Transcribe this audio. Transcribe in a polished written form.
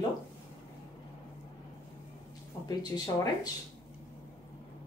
Peachish orange.